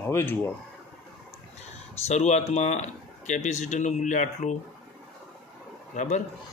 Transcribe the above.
હવે જુઓ, શરૂઆતમાં કેપેસિટરનું મૂલ્ય આટલું, બરાબર?